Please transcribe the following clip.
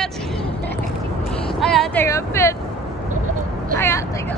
I gotta take a piss. I gotta take a